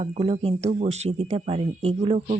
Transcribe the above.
শাকগুলো কিন্তু বসিয়ে দিতে পারেন। এগুলো খুব।